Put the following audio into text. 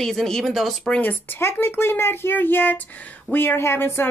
Season, even though spring is technically not here yet, we are having some